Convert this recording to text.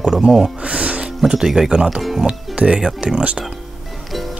ころも、ちょっと意外かなと思ってやってみました。